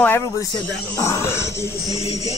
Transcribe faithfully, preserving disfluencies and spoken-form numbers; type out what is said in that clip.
Everybody said that.